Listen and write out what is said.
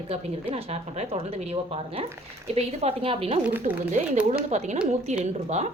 இருக்குது அப்படிங்கிறத நான் ஷேர் பண்ணுறேன். தொடர்ந்து வீடியோவை பாருங்கள். இப்போ இது பார்த்தீங்க அப்படின்னா உருட்டு உளுந்து. இந்த உளுந்து பார்த்தீங்கன்னா 102 ரூபா.